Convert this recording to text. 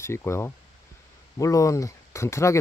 수 있고요. 물론 튼튼하게.